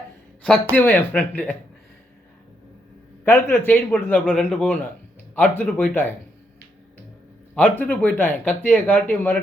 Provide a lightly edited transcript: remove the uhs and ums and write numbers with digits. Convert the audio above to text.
சத்தியமாக என் ஃப்ரெண்டு கழுத்தில் செயின் போட்டிருந்தாப்புல 2 பவுனு அறுத்துட்டு போயிட்டாங்க. அறுத்துட்டு போயிட்டாங்க. கத்தியை காட்டி மிரட்டி.